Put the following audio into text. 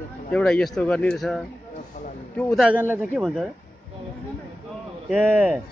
एउटा यस्तो गर्ने रहेछ। त्यो उता जानेलाई चाहिँ के भन्छ अरे? ए।